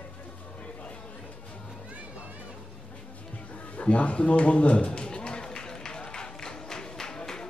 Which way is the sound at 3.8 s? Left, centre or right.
Left.